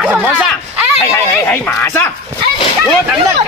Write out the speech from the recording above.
马上，嘿嘿嘿嘿，马上，我等着。